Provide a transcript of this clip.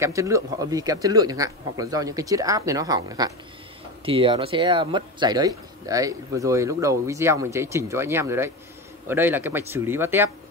Kém chất lượng hoặc âm ly kém chất lượng chẳng hạn, hoặc là do những cái chiết áp này nó hỏng chẳng hạn, thì nó sẽ mất giải đấy. Đấy, vừa rồi lúc đầu video mình sẽ chỉnh cho anh em rồi đấy. Ở đây là cái mạch xử lý ba tép.